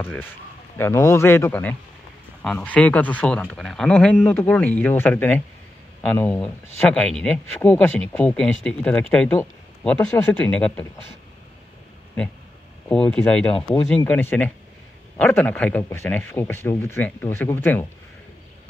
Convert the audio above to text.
ずです。だから納税とかね、生活相談とかね、あの辺のところに移動されてね、社会にね、福岡市に貢献していただきたいと、私は切に願っております。ね、公益財団法人化にしてね、新たな改革をしてね、福岡市動物園、動植物園を。